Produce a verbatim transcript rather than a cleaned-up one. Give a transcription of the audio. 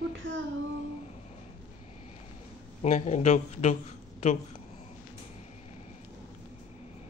উঠাও। নে, ঢুক ঢুক ঢুক।